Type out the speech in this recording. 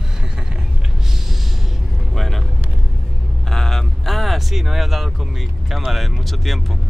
Bueno. Sí, no he hablado con mi cámara en mucho tiempo.